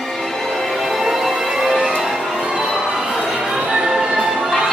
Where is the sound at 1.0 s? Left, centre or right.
Centre.